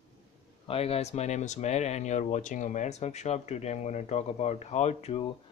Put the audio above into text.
Hi guys, my name is Umair and you're watching Umair's Workshop. Today I'm going to talk about how to